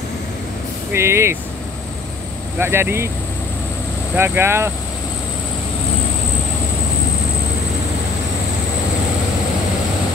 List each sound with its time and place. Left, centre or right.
0.9 s speech: right
2.6 s speech: right
4.2 s speech: right